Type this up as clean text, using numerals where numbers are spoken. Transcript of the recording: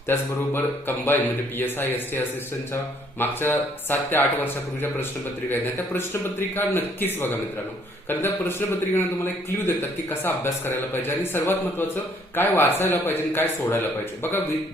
त्याचबरोबर कंबाईन म्हणजे PSI, ST असिस्टंटच्या मागच्या 7 ते 8 वर्षापूर्वीच्या प्रश्नपत्रिका आहेत ना, त्या प्रश्नपत्रिका नक्कीच बघा मित्रांनो, कारण त्या प्रश्नपत्रिकांना तुम्हाला एक क्ल्यू देतात की कसा अभ्यास करायला पाहिजे आणि सर्वात महत्वाचं काय वाचायला पाहिजे आणि काय सोडायला पाहिजे. बघा.